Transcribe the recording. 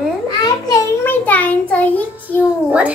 I'm playing my dinosaur. He's cute. What?